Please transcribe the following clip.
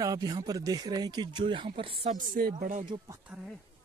आप यहाँ पर देख रहे हैं कि जो यहाँ पर सबसे बड़ा जो पत्थर है।